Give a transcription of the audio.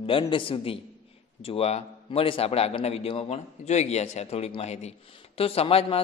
દંડ સુધી જોવા મળે છે. આપણે આગળના વિડીયોમાં પણ જોઈ ગયા છે આ થોડીક માહિતી. તો સમાજમાં.